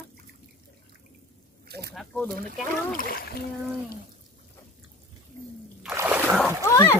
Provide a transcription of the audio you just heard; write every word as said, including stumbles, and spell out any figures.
Ủa, cô đường đi cá. Ôi.